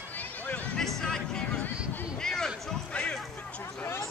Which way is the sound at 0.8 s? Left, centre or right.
Centre.